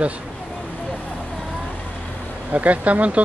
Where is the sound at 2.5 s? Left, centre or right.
Right.